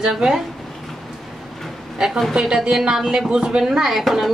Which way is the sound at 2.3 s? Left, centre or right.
Centre.